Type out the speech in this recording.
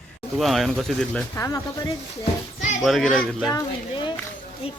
तुका हांगा येवन कशें दिसलें? हा, म्हाका बरें दिसलें. बरें कित्याक दिसलें? म्हणजे एक.